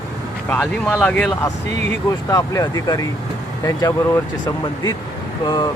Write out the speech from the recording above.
कालिमा लागेल अशी ही गोष्ट आपले अधिकारी, त्यांच्याबरोबरचे संबंधित.